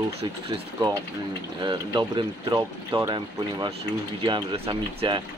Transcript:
Ruszyć wszystko dobrym torem, ponieważ już widziałem, że samice